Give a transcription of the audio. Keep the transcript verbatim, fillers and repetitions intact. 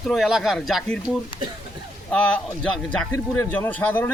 এলাকার জাকিরপুর আহ, জা- জাকিরপুরের জনসাধারণের।